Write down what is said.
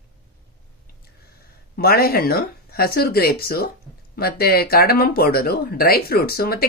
ಬಾಳೆಹಣ್ಣು, ಹಸಿರು ಗ್ರೇಪ್ಸು ಮತ್ತು cardamom powder, dry fruits ಮತ್ತು.